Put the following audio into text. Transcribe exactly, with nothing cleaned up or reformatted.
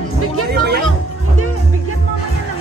Bigyan mo. Hindi, bigyan mamaya.